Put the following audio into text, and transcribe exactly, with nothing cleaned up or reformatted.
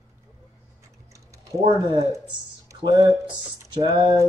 Hornets, Clips, Jazz.